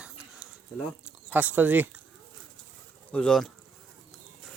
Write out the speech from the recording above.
5 KG ওজন।